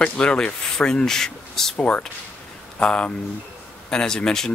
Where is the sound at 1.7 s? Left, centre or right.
Left; by 4.5 s centre.